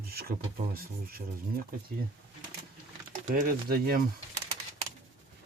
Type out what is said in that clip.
Грудочка попалась, лучше размекать її. Перець даємо.